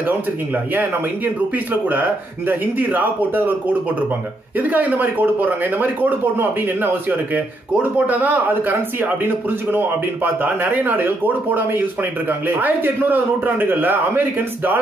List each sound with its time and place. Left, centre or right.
0.7 s speech: right
4.6 s a man's voice: right